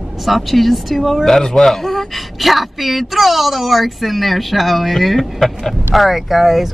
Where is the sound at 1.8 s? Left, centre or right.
Centre.